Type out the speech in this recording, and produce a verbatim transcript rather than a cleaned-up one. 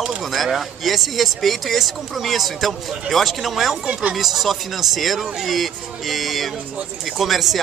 Né? É. E esse respeito e esse compromisso. Então, eu acho que não é um compromisso só financeiro e, e, e comercial.